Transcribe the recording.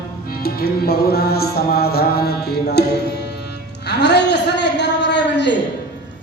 किंबहुना समाधान केला. आम्हालाही व्यसन आहे, ज्ञानोबाराय म्हणले.